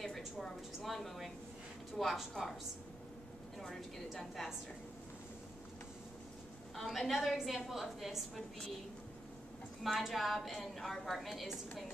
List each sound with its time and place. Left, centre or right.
0.4 s a woman's voice: centre
3.5 s a woman's voice: centre
6.8 s a woman's voice: centre
9.8 s a woman's voice: centre